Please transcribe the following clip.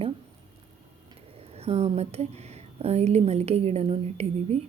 ಮತ್ತು ಇಲ್ಲಿ ಮಲ್ಲಿಗೆ ಗಿಡನೂ ನೆಟ್ಟಿದ್ದೀವಿ.